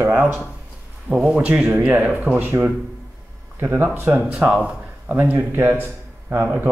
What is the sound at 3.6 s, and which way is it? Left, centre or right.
Speech, right.